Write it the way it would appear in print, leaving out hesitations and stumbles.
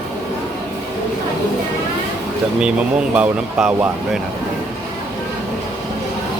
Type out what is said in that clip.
จะมีมะม่วงเบาน้ำปลาหวานด้วยนะครับ